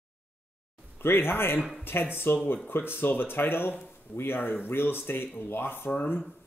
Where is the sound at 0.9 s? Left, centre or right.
Left.